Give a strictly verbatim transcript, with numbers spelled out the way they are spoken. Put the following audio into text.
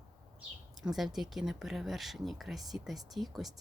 Завдяки неперевершеній красі та стійкості.